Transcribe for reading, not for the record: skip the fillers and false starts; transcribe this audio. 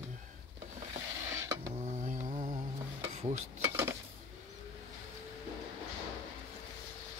Fost.